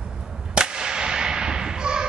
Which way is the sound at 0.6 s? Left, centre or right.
Centre.